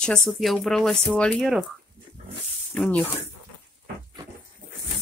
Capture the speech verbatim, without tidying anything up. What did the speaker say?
Сейчас вот я убралась в вольерах у них.